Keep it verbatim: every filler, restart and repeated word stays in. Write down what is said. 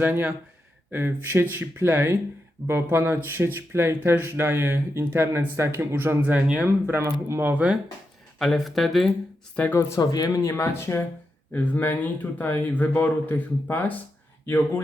W sieci Play, bo ponoć sieć Play też daje internet z takim urządzeniem w ramach umowy, ale wtedy, z tego co wiem, nie macie w menu tutaj wyboru tych pas i ogólnie.